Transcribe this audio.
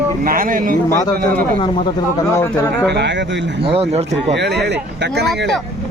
ನಾನೇ. ನೀನು ಮಾತಾಡ್ತಿರ್ಬೇಕು, ನಾನು ಮಾತಾಡ್ತಿರ್ಬೇಕು, ಹಂಗಾಗುತ್ತೆ. ಆಗೋದು ಇಲ್ಲ. ಯಾವುದೋ ಒಂದು ಹೇಳ್ತಿರ್ಪ. ಹೇಳಿ ಹೇಳಿ, ಟಕ್ಕನಾಗ ಹೇಳಿ.